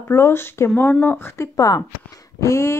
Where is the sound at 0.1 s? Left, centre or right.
Left.